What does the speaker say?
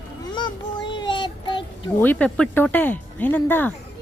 പോയി പെപ്പ് ഇട്ടോട്ടെ, അതിനെന്താ?